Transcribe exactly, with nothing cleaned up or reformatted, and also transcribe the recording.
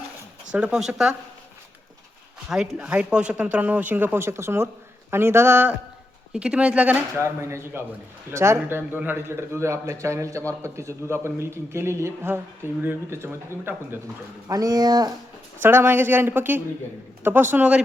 सड पाहू शकता, हाईट हाईट पाहू शकता मित्रांनो, शिंग पाहू शकता समोर. आणि दादा, ही किती महिन्याची लागण आहे? चार महिन्याची गाभण आहे. तिला चार? दोन्ही टाइम दोन अडीच लिटर दूध आहे. आपल्या चॅनलच्या मार्फत तिचं दूध आपण मिल्किंग केलेली आहे. हा. ते व्हिडिओ बी त्याच्यामध्ये तुम्ही टाकून द्या तुमच्या व्हिडिओ. आणि अं, सडा मागायची गॅरंटी पक्की? पुरी गॅरंटी. तपासून वगैरे.